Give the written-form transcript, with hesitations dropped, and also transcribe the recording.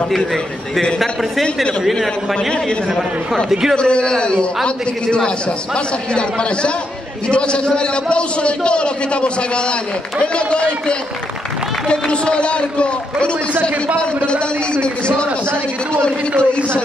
De estar presente, los que vienen a acompañar, y esa es la parte mejor. Te quiero revelar algo antes que te vayas. Vas a girar para allá y te vas a llevar el aplauso de todos los que estamos acá, dale. El loco este que cruzó el arco con un mensaje pan pero tan lindo que se va a abrazar y que tuvo el gesto de irse.